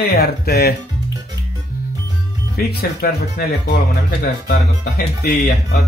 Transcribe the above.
CRT. Pixel Perfect 43, mitäköhän se tarkoittaa? En tiedä.